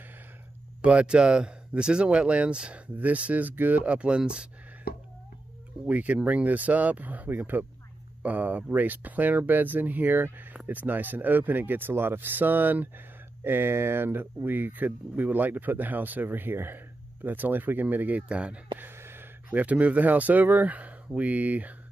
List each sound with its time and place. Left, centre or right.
0.8 s speech: centre
5.9 s speech: right
18.8 s gasp: right
19.5 s speech: right